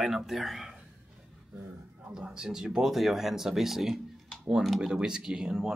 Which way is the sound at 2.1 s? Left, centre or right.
Centre.